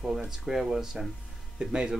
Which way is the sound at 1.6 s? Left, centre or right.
Centre.